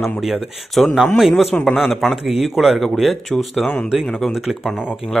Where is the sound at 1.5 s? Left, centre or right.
Left.